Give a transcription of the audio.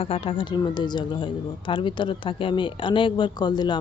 কাটাকাটির মধ্যে ঝগড়া হয়ে যাবো। তার ভিতরে তাকে আমি অনেকবার কল দিলাম।